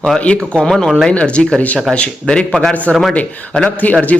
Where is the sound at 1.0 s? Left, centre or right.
Left.